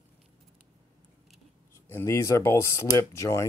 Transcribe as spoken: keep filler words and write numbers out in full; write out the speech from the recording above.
And these are both slip joints.